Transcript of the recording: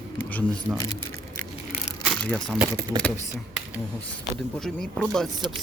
Вже не знаю. Вже я сам заплутався. О, господи, боже мій, продасться.